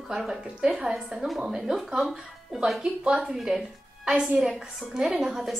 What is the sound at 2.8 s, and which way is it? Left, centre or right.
Speech, centre.